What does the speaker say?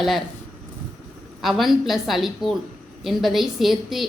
அவன் பிளஸ் அளிபோல் என்பதைச் சேர்த்து.